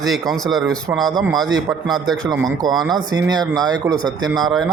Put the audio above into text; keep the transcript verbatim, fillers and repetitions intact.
మాజీ కౌన్సిలర్ విశ్వనాథం, మాజీ పట్టణ అధ్యక్షులు మంకు ఆనంద్, సీనియర్ నాయకులు సత్యనారాయణ.